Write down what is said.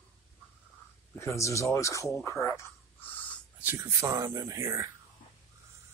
Because there's always cool crap that you can find in here.